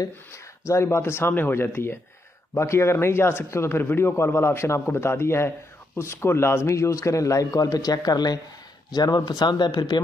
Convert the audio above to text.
ज़ाहिर बात है सामने हो जाती है। बाकी अगर नहीं जा सकते तो फिर वीडियो कॉल वाला ऑप्शन आपको बता दिया है, उसको लाजमी यूज़ करें, लाइव कॉल पे चेक कर लें, जानवर पसंद है फिर।